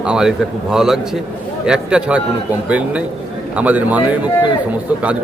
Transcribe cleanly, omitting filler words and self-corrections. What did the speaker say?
আমার এটা খুব ভালো লাগছে। একটা ছাড়া কোনো কমপ্লেন নেই। আমাদের মাননীয় মুখ্যমন্ত্রী সমস্ত কাজ।